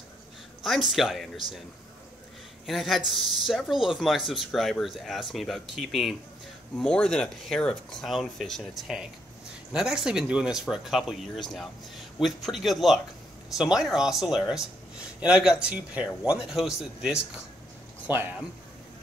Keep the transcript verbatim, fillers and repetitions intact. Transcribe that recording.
I'm Scott Anderson, and I've had several of my subscribers ask me about keeping more than a pair of clownfish in a tank. And I've actually been doing this for a couple years now with pretty good luck. So mine are Ocellaris, and I've got two pair. One that hosted this clam,